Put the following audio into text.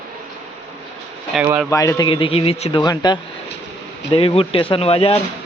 একবার বাইরে থেকে দেখিয়ে দিচ্ছি দোকানটা, দেবীপুর স্টেশন বাজার।